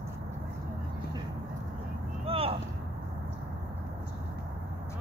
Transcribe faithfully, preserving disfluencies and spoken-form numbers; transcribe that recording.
Oh.